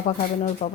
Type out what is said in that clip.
পাপা খাবে না, ওর পাপা।